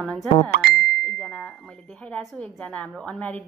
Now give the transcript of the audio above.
हुनुहुन्छ। एकजना मैले देखाइरहेको छु, एकजना हाम्रो अनम्यारिड।